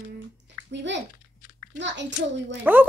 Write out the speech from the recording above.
we win. Not until we win.